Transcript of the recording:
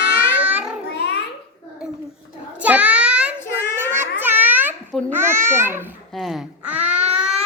চাঁদ, পূর্ণিমার চাঁদ। পূর্ণিমার চাঁদ, হ্যাঁ। আর।